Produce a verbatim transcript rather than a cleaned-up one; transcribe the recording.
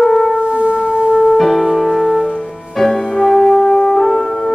(no speech)